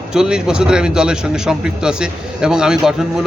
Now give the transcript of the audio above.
40 বছর ধরে আমি দলের সঙ্গে সম্পৃক্ত আছি এবং আমি গঠনমূলক।